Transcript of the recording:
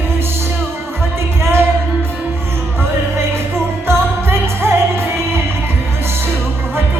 Işığım hadi gel. Ölmek bundan beter değil. Gün ışığım hadi.